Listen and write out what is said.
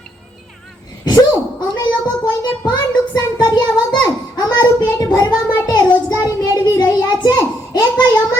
શું અમે લોકો કોઈને પણ નુકસાન કર્યા વગર અમારું પેટ ભરવા માટે રોજગારી મેળવી રહ્યા છે? એ કઈ અમારું